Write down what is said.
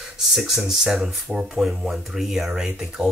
6-7, 4.13 ERA. I think